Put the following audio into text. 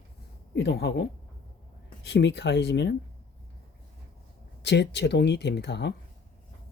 이동하고 힘이 가해지면 재제동이 됩니다.